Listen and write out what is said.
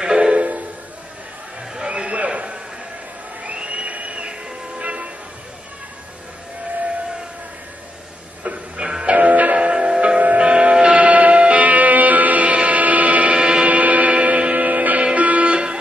So we will.